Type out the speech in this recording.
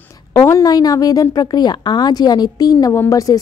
Online आवेदन प्रक्रिया आज यानी 3 नवंबर से।